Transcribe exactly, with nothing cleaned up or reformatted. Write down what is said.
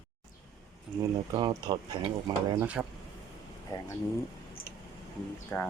อันนี้เราก็ถอดแผงออกมาแล้วนะครับ แผงอันนี้ มีการ